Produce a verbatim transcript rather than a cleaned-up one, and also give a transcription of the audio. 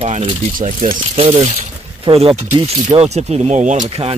Find at a beach like this. Further, further up the beach we go, typically the more one-of-a-kind.